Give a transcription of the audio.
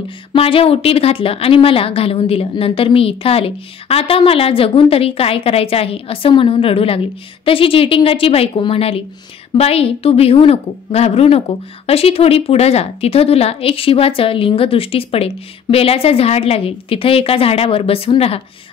माझ्या ओटीत घातलं आणि मला घालवून दिलं. नंतर मी इथं आले. आता मला जगून तरी काय करायचं आहे असं म्हणून रडू लागली. तशी झेटिंगाची बायको म्हणाली, बाई तू भिवू नको, घाबरू नको, अशी थोडी पुढं जा, तिथं तुला एक शिवाचं लिंग दृष्टीस पडेल, बेलाचं झाड लागेल, तिथं एका झाडावर बसून राहा.